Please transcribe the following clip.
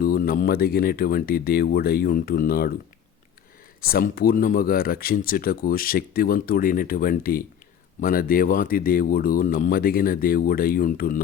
నమ్మదగినటువంటి దేవుడై ఉంటున్నాడు. సంపూర్ణముగా రక్షించుటకు శక్తివంతుడైనటువంటి మన దేవాతి దేవుడు నమ్మదగిన దేవుడై ఉంటున్నాడు.